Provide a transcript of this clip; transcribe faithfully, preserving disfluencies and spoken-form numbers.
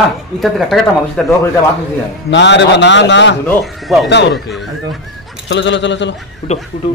ইটাতে কাটা কাটা মানুষ, এটা ডর করে, এটা মাত বুঝি না। না রে বা, না না। শুনো, উবা। এটা করো কে? চলো চলো চলো চলো। উঠো উঠো।